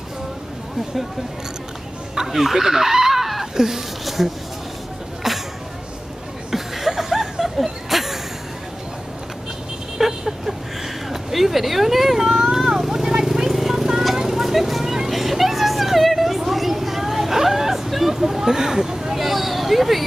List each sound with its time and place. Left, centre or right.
2.1 s speech: centre
2.6 s a sound: centre
4.2 s speech: centre
6.5 s chuckle: centre
7.9 s a sound: centre
9.9 s vehicle: centre